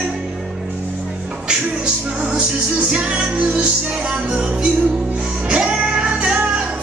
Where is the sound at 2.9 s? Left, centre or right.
Right.